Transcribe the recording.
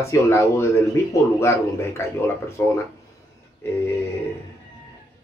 La hago desde el mismo lugar donde se cayó la persona.